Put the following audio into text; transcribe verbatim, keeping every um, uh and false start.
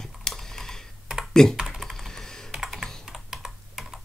Bien.